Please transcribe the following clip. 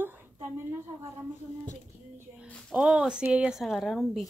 También nos agarramos unos bikinis. Oh, sí, ellas agarraron bikinis.